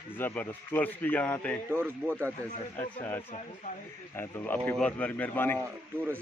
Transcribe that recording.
ज़बरदस्त। टूरिस्ट भी यहाँ आते हैं? टूरिस्ट बहुत आते हैं सर। अच्छा, तो आपकी बहुत बड़ी मेहरबानी। टूरिस्ट।